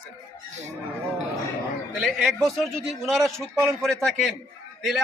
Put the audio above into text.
তাহলে এক বছর যদি ওনারা শোক পালন করে থাকেন, তাহলে।